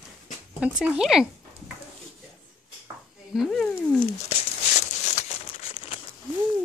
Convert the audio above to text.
What's in here?